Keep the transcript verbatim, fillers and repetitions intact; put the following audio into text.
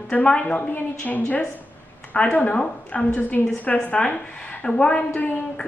There might not be any changes. I don't know. I'm just doing this first time. Uh, why I'm doing